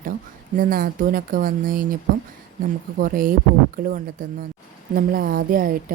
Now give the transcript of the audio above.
കേട്ടോ. ഇന്ന് നാത്തൂനൊക്കെ വന്നു കഴിഞ്ഞപ്പം നമുക്ക് കുറേ പൂക്കൾ കൊണ്ടു തന്നു. നമ്മൾ ആദ്യമായിട്ടാണ്.